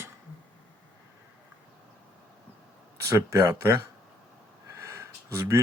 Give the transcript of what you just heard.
Це п'яте.